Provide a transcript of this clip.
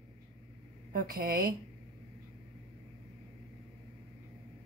Okay.